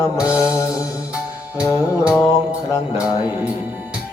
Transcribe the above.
เมอ เพ้อร้องครั้งใด